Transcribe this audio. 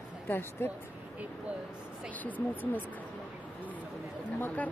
Te aștept și îți mulțumesc. Măcar.